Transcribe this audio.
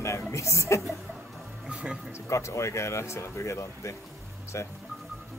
Näy missään. Sitten kaksi oikealle, siellä on tyhjä tontti. Se.